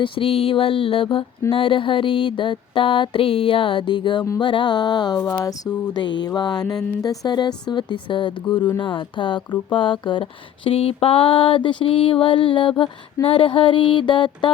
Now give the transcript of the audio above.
Shrivallabh Narhari Dattatreya Digambara Vasudevanand Saraswati सद्गुरुनाथा कृपाकरा. Shripad Shrivallabh Narhari.